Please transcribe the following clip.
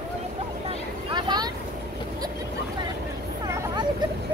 Ajá.